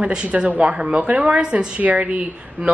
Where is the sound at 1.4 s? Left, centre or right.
Right.